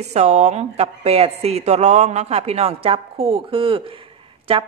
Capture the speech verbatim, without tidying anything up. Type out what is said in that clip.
สองกับแปดสี่ตัวรองเนาะค่ะพี่น้องจับคู่คือ จับ